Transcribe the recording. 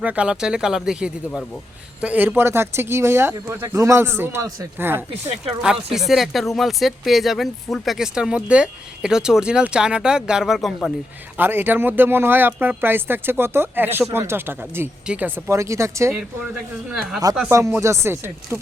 আপনার কালার চাইলে কালার দেখিয়ে দিতে পারবো। তো এরপরে থাকছে কি ভাইয়া? এরপর থাকছে আপনার রুমাল সেট। রুমাল সেট। হ্যাঁ। 8 পিসের একটা রুমাল 8 পিসের একটা রুমাল সেট পেয়ে যাবেন ফুল প্যাকেজটার মধ্যে। এটা হচ্ছে অরিজিনাল চায়নাটা, গারবার কোম্পানির। আর এটার মধ্যে মনে হয় আপনার প্রাইস থাকছে কত? 150 টাকা। জি, ঠিক আছে। পরে কি থাকছে? এরপরে থাকছে আপনার হাত পা মোজা সেট। সেট। একটু।